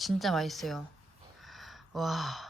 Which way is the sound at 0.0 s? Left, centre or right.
Centre.